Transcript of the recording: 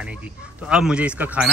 की। तो अब मुझे इसका खाना।